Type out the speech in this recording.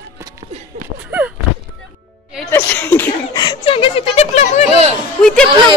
Uite așa, ce-am găsit, uite plămânul! Uite plămânul!